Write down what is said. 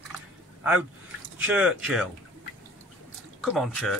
Oh, Churchill. Come on, Churchill.